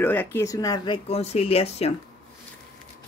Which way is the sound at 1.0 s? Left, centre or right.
Left.